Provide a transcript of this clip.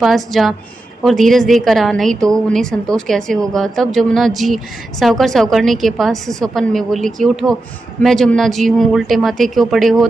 पास जा और धीरज देकर आ, नहीं तो उन्हें संतोष कैसे होगा। तब जमुना जी साहूकार साहूकारनी के पास स्वप्न में बोली कि उठो, मैं जमुना जी हूँ, उल्टे माथे क्यों पड़े हो।